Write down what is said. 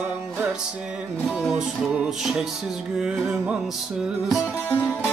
Dersin dost dost şeksiz gümansız.